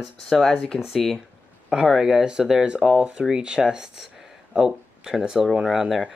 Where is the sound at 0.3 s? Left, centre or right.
Centre.